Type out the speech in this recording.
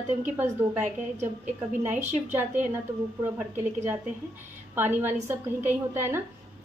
उनके पास दो बैग है। जब एक कभी नाइट शिफ्ट जाते हैं ना तो वो पूरा भर के लेके जाते हैं, पानी वानी सब कहीं कहीं होता है ना।